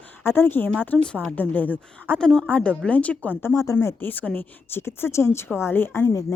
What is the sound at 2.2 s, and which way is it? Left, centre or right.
Speech, centre.